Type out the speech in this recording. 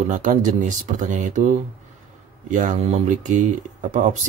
Gunakan jenis pertanyaan itu yang memiliki opsi.